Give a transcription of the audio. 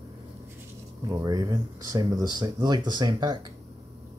Little Raven. Same with the same, they're like the same pack.